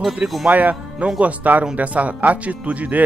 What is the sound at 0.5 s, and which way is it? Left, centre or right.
Speech, right.